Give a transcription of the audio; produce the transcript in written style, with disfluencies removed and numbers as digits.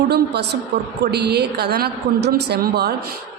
கூடும் பசும்பொற்கொடியே கதனக் குன்றும் செம்பால்.